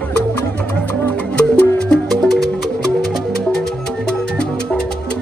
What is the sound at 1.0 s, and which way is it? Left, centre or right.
Music, left.